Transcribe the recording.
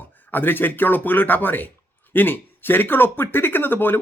അതിൽ ശരിക്കുള്ള ഒപ്പുകൾ ഇട്ടാൽ പോരെ? ഇനി ശരിക്കുള്ള ഒപ്പിട്ടിരിക്കുന്നത് പോലും.